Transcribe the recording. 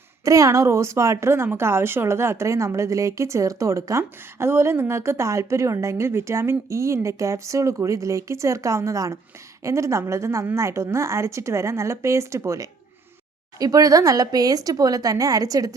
എത്രയാണോ rose water നമുക്ക് ആവശ്യമുള്ളത് അത്രയും നമ്മളിതിലേക്ക് ചേർത്ത് കൊടുക്കാം. അതുപോലെ നിങ്ങൾക്ക് താല്പര്യമുണ്ടെങ്കിൽ വിറ്റാമിൻ ഇന്റെ ക്യാപ്സ്യൂൾ കൂടി ഇതിലേക്ക് ചേർക്കാവുന്നതാണ്. എന്നിട്ട് നമ്മളിത് നന്നായിട്ടൊന്ന് അരച്ചിട്ട് വരാം, നല്ല പേസ്റ്റ് പോലെ. ഇപ്പോഴിത് നല്ല പേസ്റ്റ് പോലെ തന്നെ അരച്ചെടുത്ത്.